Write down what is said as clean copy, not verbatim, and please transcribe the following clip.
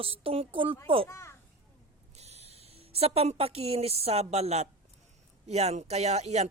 Tungkol po sa pampakinis sa balat. Yan, kaya yan.